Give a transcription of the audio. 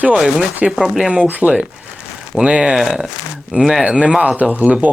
Все, і в них всі проблеми ушли. Вони не мали того глибоких.